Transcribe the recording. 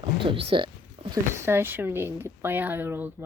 Otobüsten şimdi indik. Bayağı yoruldum.